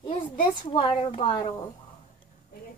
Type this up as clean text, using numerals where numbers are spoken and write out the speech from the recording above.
Use this water bottle.